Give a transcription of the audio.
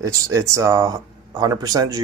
It's 100%